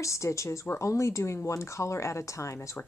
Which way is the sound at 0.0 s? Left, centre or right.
Left.